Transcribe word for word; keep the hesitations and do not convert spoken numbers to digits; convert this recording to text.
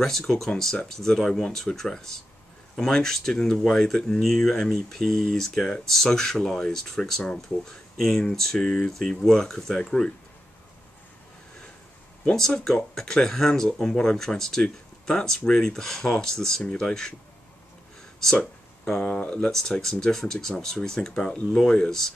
Theoretical concept that I want to address? Am I interested in the way that new M E Ps get socialised, for example, into the work of their group? Once I've got a clear handle on what I'm trying to do, that's really the heart of the simulation. So, uh, let's take some different examples. So we think about lawyers.